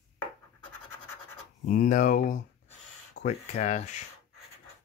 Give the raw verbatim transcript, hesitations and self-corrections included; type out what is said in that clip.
No quick cache.